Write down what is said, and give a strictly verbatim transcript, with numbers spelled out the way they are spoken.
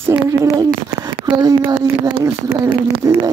Really, really, really, really, really.